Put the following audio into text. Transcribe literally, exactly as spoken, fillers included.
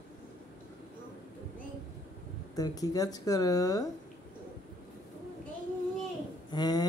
তুমি কি কাজ করো? হ্যাঁ।